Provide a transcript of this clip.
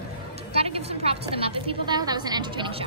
Gotta give some props to the Muppet people though. That was an entertaining show.